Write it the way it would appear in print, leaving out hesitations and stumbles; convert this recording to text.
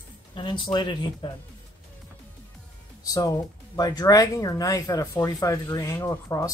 An insulated heatbed. So by dragging your knife at a 45-degree angle across